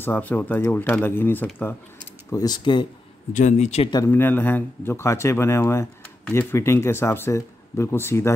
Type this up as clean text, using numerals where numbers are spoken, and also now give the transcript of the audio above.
हिसाब से होता है, ये उल्टा लग ही नहीं सकता। तो इसके जो नीचे टर्मिनल हैं, जो खांचे बने हुए हैं, ये फिटिंग के हिसाब से बिल्कुल सीधा।